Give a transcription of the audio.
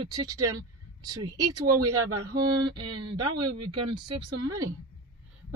Teach them to eat what we have at home, and that way we can save some money.